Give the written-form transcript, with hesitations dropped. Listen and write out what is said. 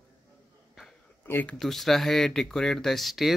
एक दूसरा है decorate the stage.